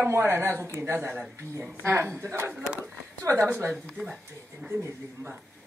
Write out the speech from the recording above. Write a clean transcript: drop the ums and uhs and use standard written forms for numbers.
Mwana na azokende azala bien. So bato basi bamite bapete mitema elemba.